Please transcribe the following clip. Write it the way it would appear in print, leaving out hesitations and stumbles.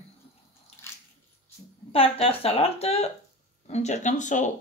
Partea asta la altă încercăm să o